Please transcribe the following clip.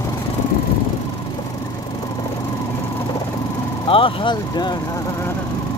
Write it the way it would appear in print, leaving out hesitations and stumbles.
आहाल डाँडा।